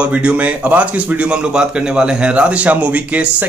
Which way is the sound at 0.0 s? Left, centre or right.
Centre.